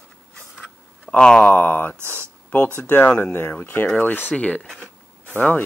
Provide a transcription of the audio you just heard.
Aw, it's bolted down in there. We can't really see it. Well,